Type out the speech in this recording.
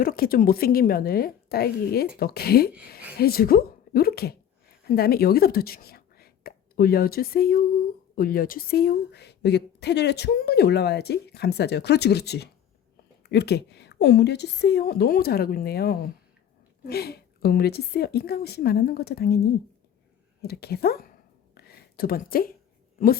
이렇게 좀 못생긴 면을 딸기에 이렇게 해주고 이렇게 한 다음에 여기서부터 중요해요. 그러니까 올려주세요. 올려주세요. 여기 테두리가 충분히 올라와야지 감싸져요. 그렇지, 그렇지. 이렇게 오므려주세요. 너무 잘하고 있네요. 오므려주세요. 임강우 씨 말하는 거죠, 당연히. 이렇게 해서 두 번째.